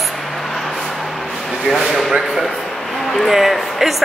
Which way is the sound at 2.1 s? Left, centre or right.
Centre.